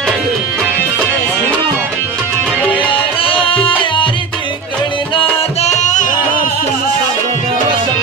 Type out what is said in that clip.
یارا یاري دې کړې نه ده.